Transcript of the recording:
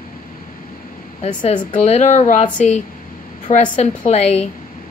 It says Glitteratzi Press and Play.